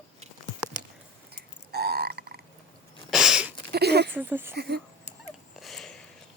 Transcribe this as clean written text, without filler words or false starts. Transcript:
Я це засняла.